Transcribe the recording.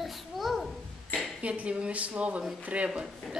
Ветлівымі словамі трэба.